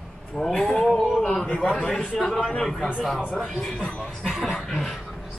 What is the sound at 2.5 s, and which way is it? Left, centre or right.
A man's voice, centre.